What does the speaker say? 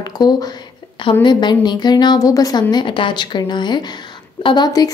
को हमने बेंड नहीं करना, वो बस हमने अटैच करना है। अब आप देख।